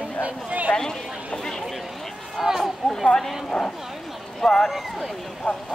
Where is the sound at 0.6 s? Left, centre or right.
Left.